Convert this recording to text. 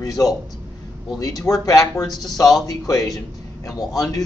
Result. We'll need to work backwards to solve the equation, and we'll undo